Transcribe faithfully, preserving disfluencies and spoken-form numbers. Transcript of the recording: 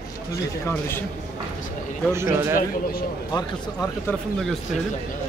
Tabii ki kardeşim. Gördüğünüz Şöyle. gibi arkası, arka tarafını da gösterelim.